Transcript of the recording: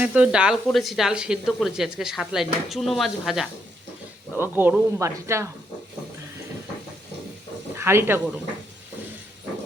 তো ডাল করেছি, ডাল সেদ্ধ করেছি আজকে সাতলাই নিয়ে, চুনো মাছ ভাজা। বাবা গরম বাটিটা, হাঁড়িটা গরম।